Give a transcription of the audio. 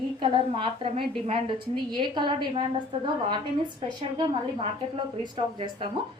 ఈ కలర్ మాత్రమే డిమాండ్ వచ్చింది. ఏ కలర్ డిమాండ్ వస్తుందో వాటిని స్పెషల్గా మళ్ళీ మార్కెట్లో రీస్టాక్ చేస్తాము.